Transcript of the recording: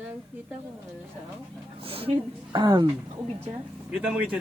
Kita ko nga siya. Ako gid siya. Kita mo gid siya.